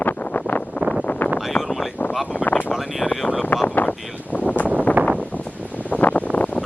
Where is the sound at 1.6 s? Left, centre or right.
Centre.